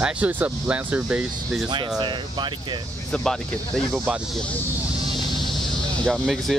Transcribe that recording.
Actually, it's a Lancer base. They just Lancer body kit. It's a body kit. The Evo body kit. We got Migs here.